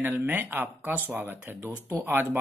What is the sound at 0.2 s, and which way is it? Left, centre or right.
Speech, right.